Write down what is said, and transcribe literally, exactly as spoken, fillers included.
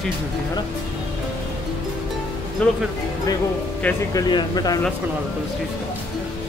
चीज़ मिलती है ना। चलो फिर देखो कैसी गलियाँ हैं, मैं टाइम लैप्स बना देता हूँ इस चीज़ का।